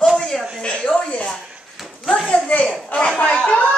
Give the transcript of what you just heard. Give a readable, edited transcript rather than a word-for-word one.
Oh yeah, baby, oh yeah. Look at there. Oh my God.